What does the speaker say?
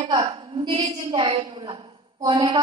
Intelligent ആയിട്ടുള്ള കൊനക.